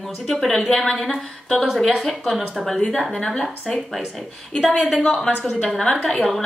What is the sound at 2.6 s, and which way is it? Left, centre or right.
Speech, centre.